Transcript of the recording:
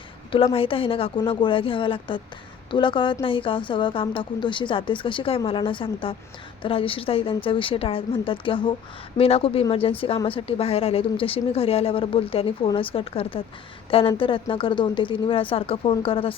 तुला माहीत आहे ना काकूंना गोळ्या घ्याव्या लागतात, तुला कळत नाही का? सगळं काम टाकून तू अशी जातेस कशी काय मला न सांगता? तर राजश्रीताई त्यांचा विषय टाळत म्हणतात की अहो, मी ना खूप इमर्जन्सी कामासाठी बाहेर आले, तुमच्याशी मी घरी आल्यावर बोलते आणि फोनच कट करतात. त्यानंतर रत्नाकर 2 ते 3 वेळा सारखं फोन करत असतात.